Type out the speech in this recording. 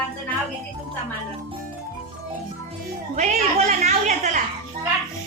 नाव घेते, तुमचा मान राखतो. बाई, बोला, नाव घ्या, चला.